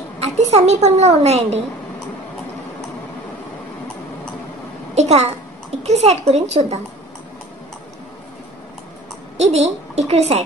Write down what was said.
అతి సమీపంలో ఉన్నాయండి. ఇక ఇక్రిసాట్ గురించి చూద్దాం. ఇది ఇక్రిసాట్.